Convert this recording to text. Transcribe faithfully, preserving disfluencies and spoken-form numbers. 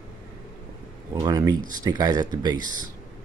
We're gonna meet Snake Eyes at the base.